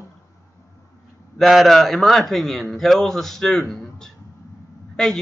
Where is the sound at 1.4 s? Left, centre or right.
Centre.